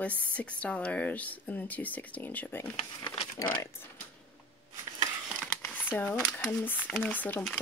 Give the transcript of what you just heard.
Was $6 and then $2.60 in shipping. Alright. So it comes in this little